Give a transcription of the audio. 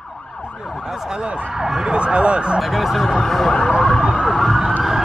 That's LS. Look at this LS. I gotta send it.